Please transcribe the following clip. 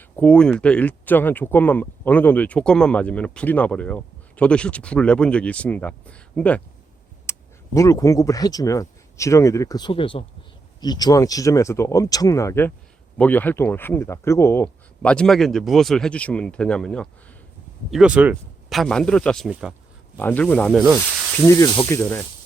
고온일 때 일정한 조건만, 어느 정도의 조건만 맞으면 불이 나버려요. 저도 실제 불을 내본 적이 있습니다. 근데 물을 공급을 해주면 지렁이들이 그 속에서 이 중앙 지점에서도 엄청나게 먹이 활동을 합니다. 그리고 마지막에 이제 무엇을 해주시면 되냐면요. 이것을 다 만들었지 않습니까? 만들고 나면은 비닐을 덮기 전에